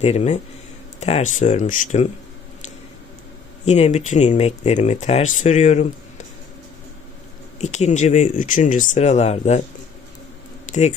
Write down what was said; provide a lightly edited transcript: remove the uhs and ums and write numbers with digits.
Ters örmüştüm. Yine bütün ilmeklerimi ters örüyorum. İkinci ve üçüncü sıralarda tek.